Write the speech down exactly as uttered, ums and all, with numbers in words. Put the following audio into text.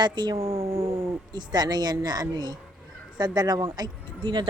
Dati yung isda na yan na ano eh, sa dalawang, ay, di na.